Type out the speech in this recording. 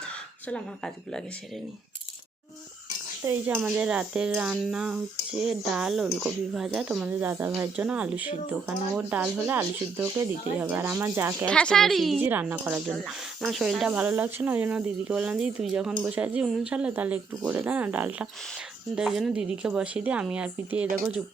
চলো আমার কাজগুলো আগে সেরে নিই। তো এই যে আমাদের রাতের রান্না হচ্ছে ডাল, ওলকপি ভাজা, তোমাদের দাদা ভাইয়ের জন্য আলু সিদ্ধ, কারণ ওর ডাল হলে আলু সিদ্ধ ওকে দিতেই হবে। আর আমার যাকে আজকে বসিয়ে দিয়েছি রান্না করার জন্য, আমার শরীরটা ভালো লাগছে না, ওই জন্য দিদিকে বললাম, দিদি তুই যখন বসে আছিস উনুন সারলে তাহলে একটু করে দে না ডালটা। তাই জন্য দিদিকে বসিয়ে দিয়ে আমি আর প্রীতি এই দেখো চুপ।